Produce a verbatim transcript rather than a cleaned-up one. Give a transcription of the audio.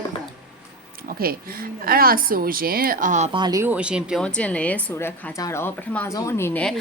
Okay အဲ့ဒါဆိုရင်အာဘာလေးကိုအရင်ပြောချင်လဲဆိုတဲ့ခါကျတော့ပထမဆုံးအနေနဲ့။